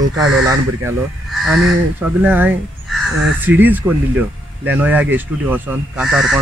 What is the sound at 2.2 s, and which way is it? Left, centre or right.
Speech, centre.